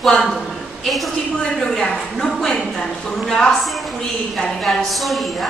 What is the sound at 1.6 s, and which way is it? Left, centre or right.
A woman's voice, centre.